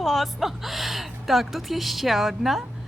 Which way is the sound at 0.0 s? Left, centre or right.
Centre.